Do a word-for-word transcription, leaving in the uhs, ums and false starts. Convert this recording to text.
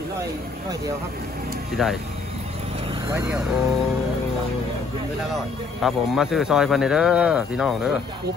ร้อยร้อยเดียวครับ ที่ใด ร้อยเดียว โอ้ เป็นละร้อย ครับผมมาซื้อซอยเพิ่นเด้อพี่น้องเด้อ